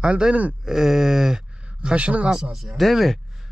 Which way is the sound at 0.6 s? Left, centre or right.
Centre.